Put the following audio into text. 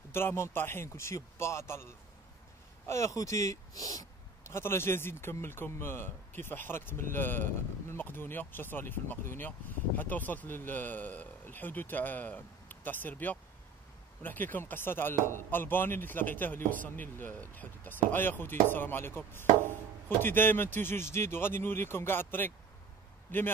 دراهمهم طايحين، كلشي باطل. ايا خوتي، خاطر جاي نزيد نكمل لكم كيف حركت من المقدونيا، شا صرا لي في المقدونيا حتى وصلت للحدود تاع صربيا، ونحكي لكم قصة تاع الألباني اللي تلاقيته اللي وصلني للحدود تاع صربيا. ايا خوتي، السلام عليكم خوتي، دائما toujours جديد وغادي نوريكم كاع الطريق اللي ما.